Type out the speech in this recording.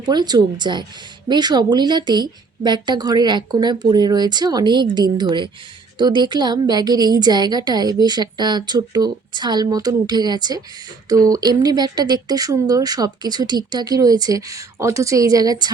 উপরে চোখ যায়। বেশ অবলীলাতেই ব্যাগটা ঘরের এক কোনায় পড়ে রয়েছে অনেক দিন ধরে। তো দেখলাম ব্যাগের এই জায়গাটায় বেশ একটা ছোট্ট ছাল মতন উঠে গেছে। তো এমনি ব্যাগটা দেখতে সুন্দর, সব কিছু ঠিকঠাকই রয়েছে, অথচ এই জায়গার।